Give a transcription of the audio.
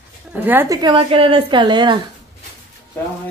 Fíjate que va a querer escalera.